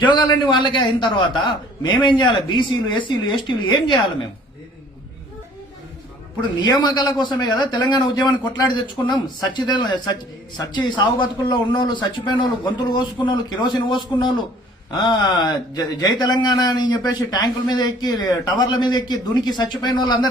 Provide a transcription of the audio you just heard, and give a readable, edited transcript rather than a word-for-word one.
ఉద్యోగాలన్నీ వాళ్ళకే అయిన తర్వాత మేమేం చేయాలి? బీసీలు, ఎస్సీలు, ఎస్టీలు ఏం చేయాలి మేము? ఇప్పుడు నియామకాల కోసమే కదా తెలంగాణ ఉద్యమాన్ని కొట్లాడి తెచ్చుకున్నాం. సచ్చి సావు బతుకుల్లో ఉన్నోళ్ళు, చచ్చిపోయిన వాళ్ళు, గొంతులు కోసుకున్న వాళ్ళు, కిరోసిన్ పోసుకున్న వాళ్ళు, జై తెలంగాణ అని చెప్పేసి ట్యాంకుల మీద ఎక్కి, టవర్ల మీద ఎక్కి దునికి చచ్చిపోయిన వాళ్ళు అందరు.